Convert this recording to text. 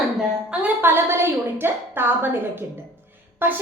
ഉണ്ട്. അങ്ങനെ പല പല യൂണിറ്റ് താപനിലയ്ക്കുണ്ട്. പക്ഷെ